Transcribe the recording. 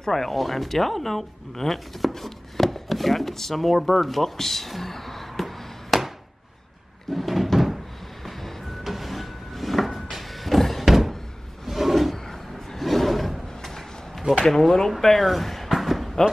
Probably all empty. Oh, no. Got some more bird books. Looking a little bare. Oh,